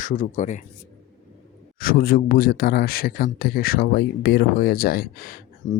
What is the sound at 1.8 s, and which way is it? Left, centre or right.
Speech, left.